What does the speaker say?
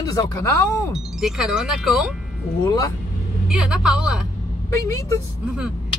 Bem-vindos ao canal De Carona com Ola e Ana Paula. Bem-vindos!